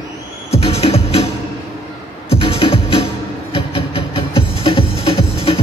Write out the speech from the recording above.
(no speech)